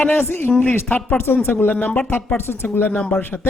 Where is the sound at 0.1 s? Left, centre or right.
Left.